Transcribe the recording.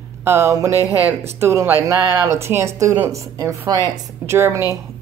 When they had students, like 9 out of 10 students in France, Germany,